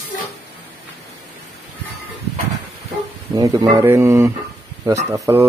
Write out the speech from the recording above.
Ini kemarin wastafel.